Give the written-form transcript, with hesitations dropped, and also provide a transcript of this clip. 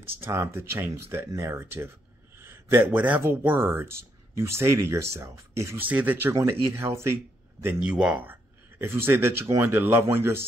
It's time to change that narrative. That whatever words you say to yourself, if you say that you're going to eat healthy, then you are. If you say that you're going to love on yourself,